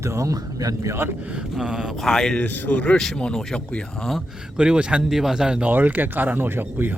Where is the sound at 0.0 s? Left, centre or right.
Right.